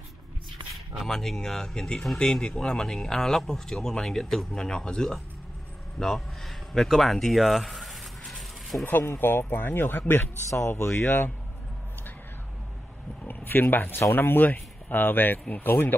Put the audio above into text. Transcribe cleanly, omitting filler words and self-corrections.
Màn hình hiển thị thông tin thì cũng là màn hình analog thôi, chỉ có một màn hình điện tử nhỏ nhỏ ở giữa. Đó. Về cơ bản thì cũng không có quá nhiều khác biệt so với phiên bản 650 về cấu hình động.